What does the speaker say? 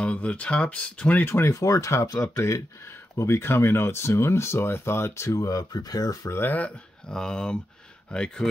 The Topps 2024 Topps update will be coming out soon, so I thought to prepare for that. I could.